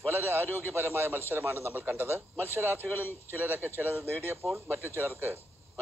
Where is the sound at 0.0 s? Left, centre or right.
Right.